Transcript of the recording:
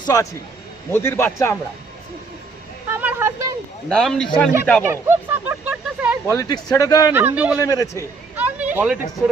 আছি, মোদির বাচ্চা আমরা। আমার হাজবেন্ড নাম নিশান মিটাবো। খুব সাপোর্ট করতো স্যার। পলিটিক্স ছেড়ে দেন, হিন্দু বলে মেরেছে। আমি পলিটিক্স ছেড়ে।